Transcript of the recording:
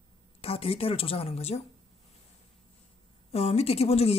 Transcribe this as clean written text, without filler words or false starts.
다 데이터를 조작하는 거죠. 밑에 기본적인.